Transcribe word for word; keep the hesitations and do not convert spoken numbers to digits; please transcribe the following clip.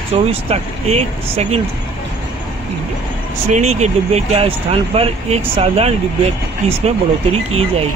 चौबीस तक एक सेकंड श्रेणी के डिब्बे के स्थान पर एक साधारण डिब्बे की इसमें बढ़ोतरी की जाएगी।